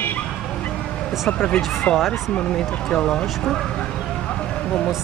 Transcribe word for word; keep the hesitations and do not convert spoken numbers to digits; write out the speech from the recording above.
É só para ver de fora esse monumento arqueológico. Vou mostrar.